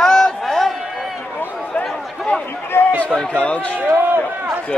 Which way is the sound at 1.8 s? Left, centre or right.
Centre.